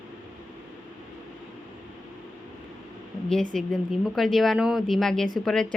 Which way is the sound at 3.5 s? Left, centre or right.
Centre.